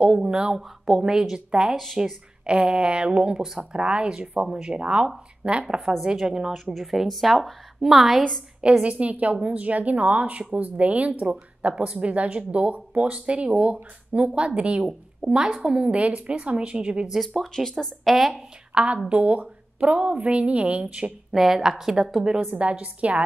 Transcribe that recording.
Ou não por meio de testes lombosacrais de forma geral, né, para fazer diagnóstico diferencial, mas existem aqui alguns diagnósticos dentro da possibilidade de dor posterior no quadril. O mais comum deles, principalmente em indivíduos esportistas, é a dor proveniente, né, aqui da tuberosidade isquiática.